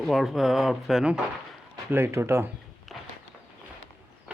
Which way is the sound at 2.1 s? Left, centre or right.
Right.